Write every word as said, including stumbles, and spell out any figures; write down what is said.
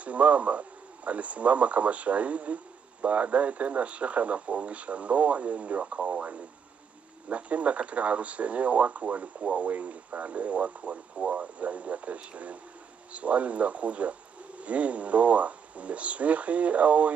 Simama, alisimama kama shahidi. Baadaye tena shekhe anapoungisha ndoa, yeye ndio akawa walii. Lakini na katika harusi yenyewe watu walikuwa wengi pale, watu walikuwa zaidi hata ishirini. Swali linakuja, hii ndoa imeswihi au?